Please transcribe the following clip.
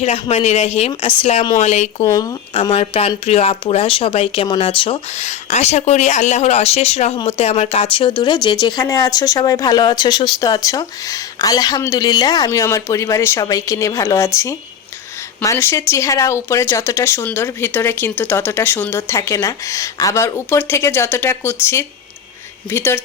রহমান রাহিম। আসসালামু আলাইকুম আমার প্রাণপ্রিয় আপুরা, সবাই কেমন আছো? আশা করি আল্লাহর অশেষ রহমতে আমার কাছেও দূরে যে যেখানে আছো সবাই ভালো আছো, সুস্থ আছো। আলহামদুলিল্লাহ, আমিও আমার পরিবারের সবাইকে নিয়ে ভালো আছি। মানুষের চেহারা উপরে যতটা সুন্দর, ভিতরে কিন্তু ততটা সুন্দর থাকে না। আবার উপর থেকে যতটা কুৎসিত, ভিতর